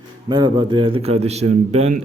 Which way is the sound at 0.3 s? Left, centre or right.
Centre.